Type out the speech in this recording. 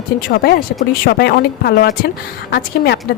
আছেন সবাই? আশা করি সবাই অনেক ভালো আছেন। আজকে আমি আপনাদের